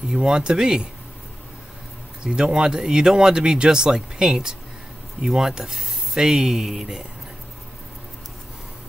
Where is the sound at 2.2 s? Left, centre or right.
Centre.